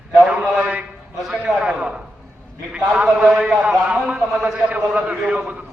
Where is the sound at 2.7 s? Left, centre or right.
Centre.